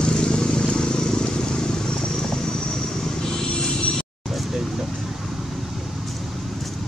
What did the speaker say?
(no speech)